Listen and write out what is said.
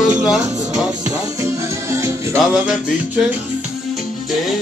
Beaches.